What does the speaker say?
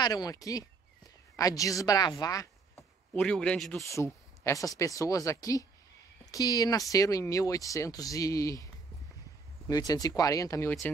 Aqui a desbravar o Rio Grande do Sul. Essas pessoas aqui que nasceram em 1840,